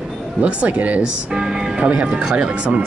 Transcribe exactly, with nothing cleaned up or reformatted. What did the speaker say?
Looks like it is. You probably have to cut it like so many